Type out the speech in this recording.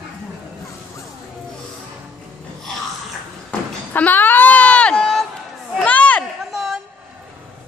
Come on! Come on! Come on!